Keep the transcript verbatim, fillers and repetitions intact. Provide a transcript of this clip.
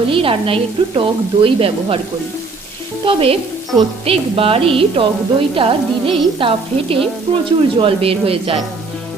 রান্নায় একটু টক দই ব্যবহার করি। তবে প্রত্যেকবারই টক দইটা দিলেই তা ফেটে প্রচুর জল বের হয়ে যায়।